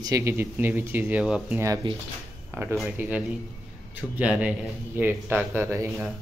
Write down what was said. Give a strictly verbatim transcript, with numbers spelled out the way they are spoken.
पीछे की जितनी भी चीज़ें वो अपने आप ही ऑटोमेटिकली छुप जा रहे हैं। ये टाका रहेगा।